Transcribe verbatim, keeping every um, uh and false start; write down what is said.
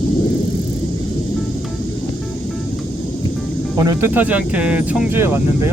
오늘 뜻하지 않게 청주에 왔는데요.